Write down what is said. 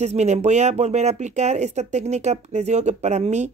Entonces, miren, voy a volver a aplicar esta técnica. Les digo que para mí